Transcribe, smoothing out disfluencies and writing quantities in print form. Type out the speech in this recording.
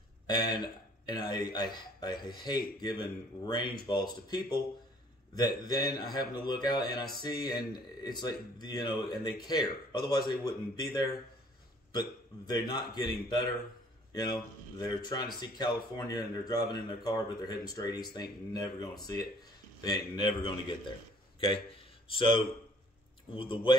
And I hate giving range balls to people that then I happen to look out and I see, and it's like, you know, and they care. Otherwise they wouldn't be there, but they're not getting better. You know, they're trying to see California and they're driving in their car, but they're heading straight east. They ain't never going to see it. They ain't never going to get there. Okay. So the way